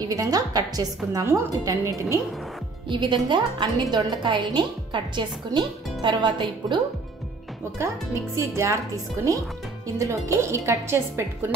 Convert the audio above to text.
ఈ విధంగా కట్ చేసుకుందాము వీటన్నిటిని. ఈ విధంగా అన్ని దొండకాయల్ని కట్ చేసుకుని తర్వాత ఇప్పుడు ఒక మిక్సీ జార్ తీసుకుని ఇందులోకి ఈ కట్ చేసి పెట్టుకున్న